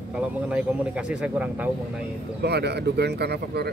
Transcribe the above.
Kalau mengenai komunikasi saya kurang tahu mengenai itu. Bang, ada dugaan karena faktor